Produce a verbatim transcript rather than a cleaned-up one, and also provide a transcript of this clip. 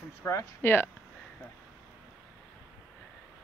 From scratch? Yeah. Okay.